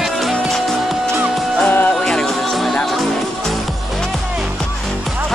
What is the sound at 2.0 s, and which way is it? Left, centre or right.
Music, centre.